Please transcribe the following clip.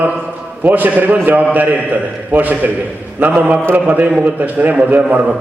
ಪೋಷಕರಿಗೆ ಒಂದು ಜವಾಬ್ದಾರಿ ಇರ್ತದೆ. ಪೋಷಕರಿಗೆ ನಮ್ಮ ಮಕ್ಕಳು ಪದವಿ ಮುಗಿದ ತಕ್ಷಣ ಮದುವೆ ಮಾಡಬೇಕು.